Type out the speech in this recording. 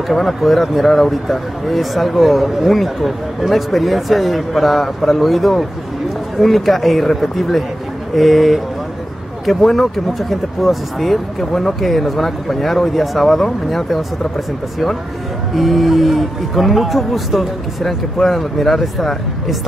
Que van a poder admirar ahorita es algo único, una experiencia para el oído única e irrepetible. Qué bueno que mucha gente pudo asistir, qué bueno que nos van a acompañar hoy día sábado, mañana tenemos otra presentación y con mucho gusto quisieran que puedan admirar esta